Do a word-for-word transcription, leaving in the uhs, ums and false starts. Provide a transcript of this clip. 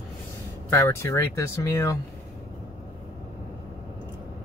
If I were to rate this meal,